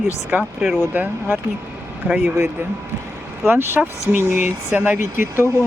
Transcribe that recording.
Гірська природа, гарні краєвиди. Ландшафт змінюється навіть від того,